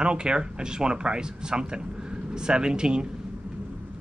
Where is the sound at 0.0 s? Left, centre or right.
Right.